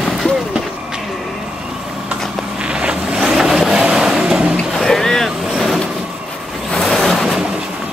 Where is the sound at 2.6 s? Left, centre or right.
Right.